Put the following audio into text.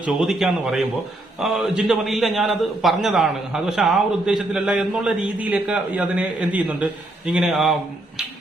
ചോദിക്കാന്ന് പറയുമ്പോൾ ജിന്റോ പറഞ്ഞു, ഇല്ല ഞാനത് പറഞ്ഞതാണ്, അത് പക്ഷെ ആ ഒരു ഉദ്ദേശത്തിലല്ല എന്നുള്ള രീതിയിലൊക്കെ അതിനെ എന്ത് ചെയ്യുന്നുണ്ട്, ഇങ്ങനെ.